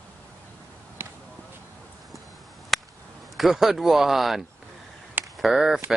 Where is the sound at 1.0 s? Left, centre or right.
Right.